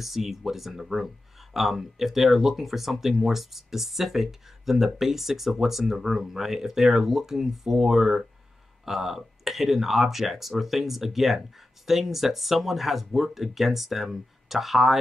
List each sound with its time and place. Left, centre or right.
0.0 s speech: centre